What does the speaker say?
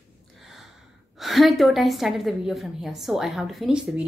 I thought I started the video from here, so I have to finish the video.